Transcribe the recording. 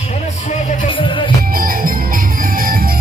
ఘన స్వాగతం.